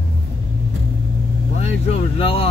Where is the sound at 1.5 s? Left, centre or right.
Left.